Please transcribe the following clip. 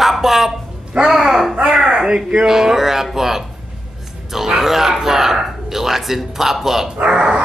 Wrap up. Thank you. Don't wrap up. Don't wrap up. You're watching pop up.